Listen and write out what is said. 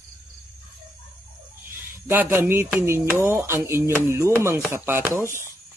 Gagamitin ninyo ang inyong lumang sapatos.